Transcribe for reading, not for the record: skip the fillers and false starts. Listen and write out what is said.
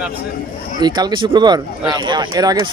এই কালকে শুক্রবার, এর আগে।